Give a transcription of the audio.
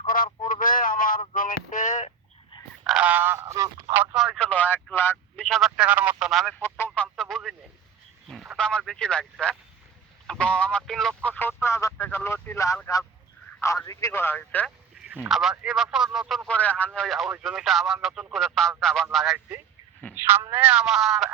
করার পূর্বে আমার জমিতে খরচা হয়েছিল 1,20,000 টাকার মতন। আমি প্রথম চান্সে বুঝিনি, সেটা আমার বেশি লাগছে। তো আমার 3,70,000 টাকা লতি লাল গাছ আমার বিক্রি করা হয়েছে। আবার এবছর নতুন করে আমি ওই জমিটা আবার নতুন করে চাষ আবার লাগাইছি। সামনে আমার।